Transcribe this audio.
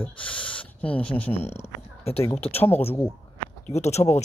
일단 이것도 쳐먹어주고 이것도 쳐먹어주고.